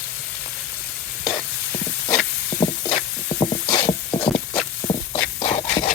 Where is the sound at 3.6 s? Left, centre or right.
Centre.